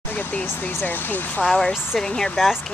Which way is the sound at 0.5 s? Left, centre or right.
Left.